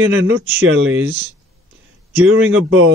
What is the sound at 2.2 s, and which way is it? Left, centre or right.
Speech, right.